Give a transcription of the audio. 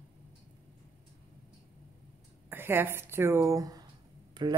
Have to